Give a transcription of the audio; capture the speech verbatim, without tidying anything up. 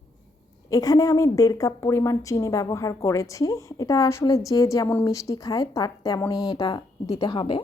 এখানে আমি দেড় কাপ পরিমাণ চিনি ব্যবহার করেছি। এটা আসলে যে যেমন মিষ্টি খায় তার তেমনই এটা দিতে হবে।